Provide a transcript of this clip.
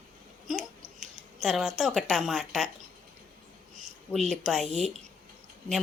తర్వాత ఒక టమాటా, ఉల్లిపాయ.